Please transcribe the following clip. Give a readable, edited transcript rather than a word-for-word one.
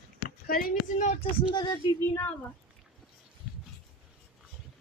Kalemizin ortasında da bir bina var.